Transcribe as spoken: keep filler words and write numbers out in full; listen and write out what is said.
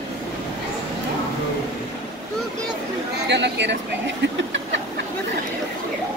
Tú quieres Yo no quiero spring.